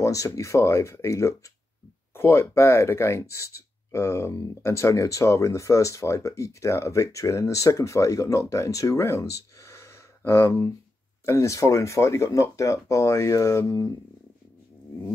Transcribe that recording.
175, he looked quite bad against Antonio Tarver in the first fight, but eked out a victory. And in the second fight, he got knocked out in 2 rounds. And in his following fight, he got knocked out by